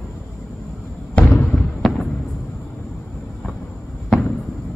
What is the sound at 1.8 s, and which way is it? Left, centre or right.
Fireworks, centre.